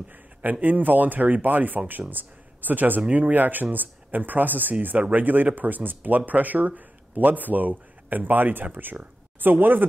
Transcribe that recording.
and involuntary body functions, such as immune reactions and processes that regulate a person's blood pressure, blood flow, and body temperature. So one of the